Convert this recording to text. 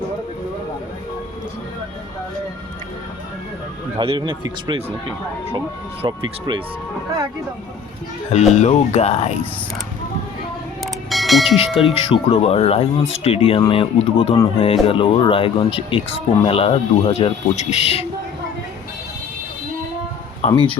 ভাইদের এখানে fixed price নাকি? সব সব fixed price? Hello guys, 25 তারিখ শুক্রবার রায়গঞ্জ স্টেডিয়ামে উদ্বোধন হয়ে গেল রায়গঞ্জ এক্সপো মেলা 2025। আমি।